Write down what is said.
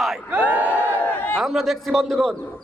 আমরা দেখছি বন্ধুগণ।